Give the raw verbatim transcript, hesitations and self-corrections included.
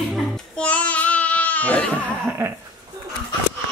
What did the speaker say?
Ready?